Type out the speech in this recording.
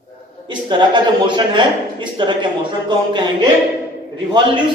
इस तरह का जो मोशन है, इस तरह के मोशन को हम कहेंगे रिवॉल्यूशन।